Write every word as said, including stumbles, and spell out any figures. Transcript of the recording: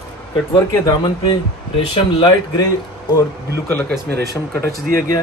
Cutwork के दामन पे रेशम लाइट ग्रे और ब्लू कलर का इसमें रेशम का टच दिया गया।